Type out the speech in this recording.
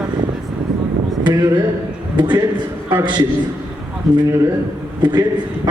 Münire Buket Akşit. Münire Buket.